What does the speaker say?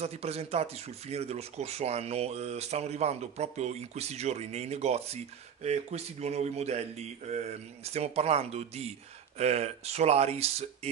Stati presentati sul finire dello scorso anno, stanno arrivando proprio in questi giorni nei negozi questi due nuovi modelli. Stiamo parlando di Solaris e